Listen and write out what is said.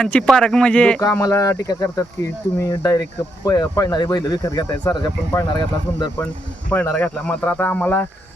त्यांची पारख म्हणजे लोक आम्हाला टीका करतात की तुम्ही डायरेक्ट पळणारे बैल विकत घेताय, सरजा पण पळणारा घेतला, सुंदर पण पळणारा घेतला. मात्र आता आम्हाला